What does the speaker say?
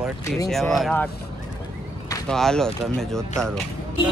47. તો હાલો, તમે જોતા રહો.